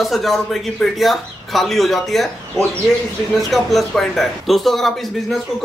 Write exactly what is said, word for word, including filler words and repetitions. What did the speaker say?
दस हजार रुपए की पेटियां खाली हो जाती है और ये इस बिजनेस का प्लस पॉइंट है। दोस्तों अगर आप इस बिजनेस को